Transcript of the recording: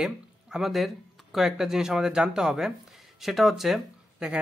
আমাদের কয়েকটা জিনিস আমাদের জানতে হবে, সেটা হচ্ছে দেখেন।